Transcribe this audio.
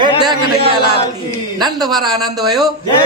जय कन्हैया लाल की। नंद भर आनंद भयो।